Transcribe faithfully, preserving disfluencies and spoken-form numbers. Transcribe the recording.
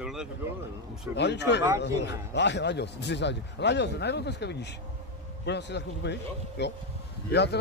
Ladičko, Laďo, Laďo, Laďo, najednou dneska vidíš. Budeme si za chvilku pryč? Jo. Já teda.